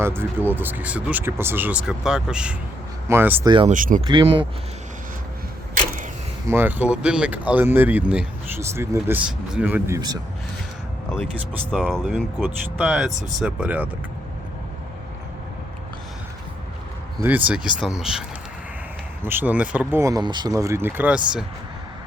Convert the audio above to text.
Дві пілотовських сідушки, пасажирська також. Має стояночну кліму. Має холодильник, але не рідний. Щось рідний десь з нього дівся. Але якийсь поставили. Він код читається, все порядок. Дивіться, який стан машини. Машина не фарбована, машина в рідній красці.